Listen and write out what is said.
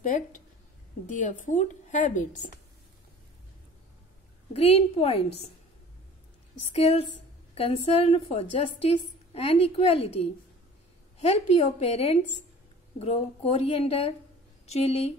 Respect their food habits. Green points. Skills, concern for justice and equality. Help your parents grow coriander, chili.